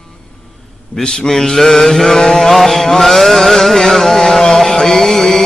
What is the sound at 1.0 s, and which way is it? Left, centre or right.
Speech, left.